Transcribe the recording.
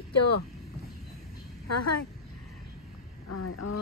Chưa? Hả? Trời ơi.